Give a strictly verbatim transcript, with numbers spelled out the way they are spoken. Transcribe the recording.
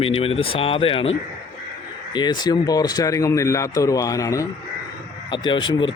മിനിവൻ. ഇത് സാധയാണ്. എ സിയും power steering ഒന്നും ഇല്ലാത്ത ഒരു വാഹനമാണ്. അത്യാവശ്യം.